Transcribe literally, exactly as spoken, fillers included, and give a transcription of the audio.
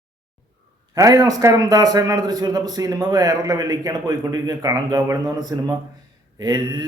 Hi, നമസ്കാരം. ദാസനാണ് തൃശ്ശൂർ. അപ്പോൾ cinema വേറെ ലെവലിലേക്കാണ് പോയിക്കൊണ്ടിരിക്കുന്നത്. കളങ്കാവൽ എന്ന് പറഞ്ഞ സിനിമ. എല്ലാ